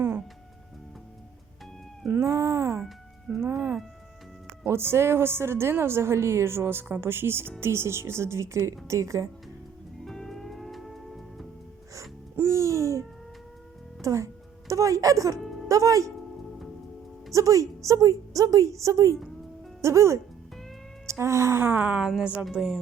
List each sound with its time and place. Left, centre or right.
2.2 s speech: right
3.4 s music: right
4.6 s a woman's voice: right
10.0 s music: centre
12.4 s music: right
14.0 s speech: right
17.3 s a woman's voice: right
21.6 s speech: right
21.9 s a woman's voice: centre